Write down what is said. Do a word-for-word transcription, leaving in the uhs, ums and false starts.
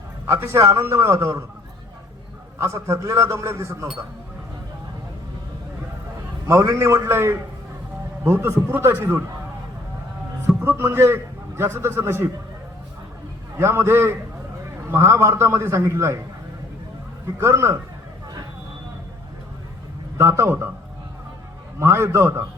अतिशय आनंदमय वातावरण होतं. असा थकलेला दमलेला दिसत नव्हता. माऊलींनी म्हटलंय, बहुत सुकृताची जोडी. सुकृत म्हणजे ज्याचं त्याचं नशीब. यामध्ये महाभारतामध्ये सांगितलेलं आहे की कर्ण दाता होता, महायोद्धा होता.